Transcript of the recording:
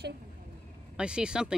I see something.